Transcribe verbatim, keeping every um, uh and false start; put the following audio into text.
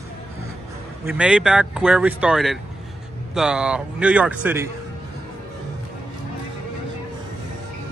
We made back where we started, the New York City.